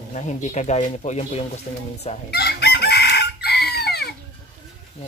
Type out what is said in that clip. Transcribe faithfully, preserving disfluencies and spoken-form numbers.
Na hindi kagaya niyo po, yun po yung gusto niyo mensahe.